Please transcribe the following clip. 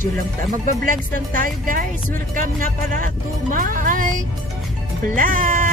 Lang tayo. Magba-vlogs lang tayo, guys. Welcome nga pala to my vlog.